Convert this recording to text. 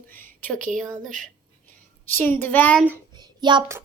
Çok iyi olur. Şimdi ben yap.